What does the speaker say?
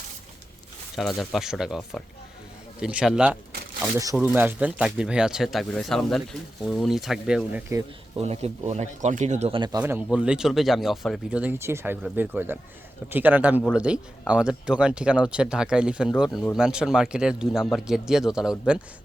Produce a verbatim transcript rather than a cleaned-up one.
চার হাজার পাঁচশো টাকা অফার। তো ইনশাল্লাহ আমাদের শোরুমে আসবেন, তাকবির ভাই আছে, তাকবির ভাই সালাম দেন, উনি থাকবে, ওনাকে ওনাকে ওনাকে কন্টিনিউ দোকানে পাবেন এবং বললেই চলবে যে আমি অফারের ভিডিও দেখেছি, শাড়িগুলো বের করে দেন। তো ঠিকানাটা আমি বলে দিই, আমাদের দোকান ঠিকানা হচ্ছে ঢাকা এলিফেন্ট রোড, নূর ম্যানশন মার্কেটের দুই নাম্বার গেট দিয়ে দোতলা উঠবেন।